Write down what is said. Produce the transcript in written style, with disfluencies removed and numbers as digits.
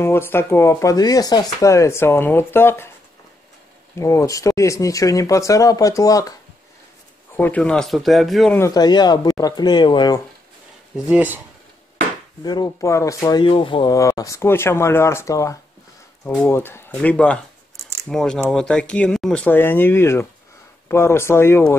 Вот с такого подвеса ставится он вот так. Вот, что здесь ничего не поцарапать лак. Хоть у нас тут и обвернуто, я проклеиваю здесь. Беру пару слоев скотча малярского. Вот. Либо можно вот таким. Смысла я не вижу. Пару слоев.